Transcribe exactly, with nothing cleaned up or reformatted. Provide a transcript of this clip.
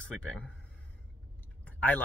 Sleeping. I love.